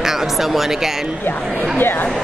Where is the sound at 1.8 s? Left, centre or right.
Left.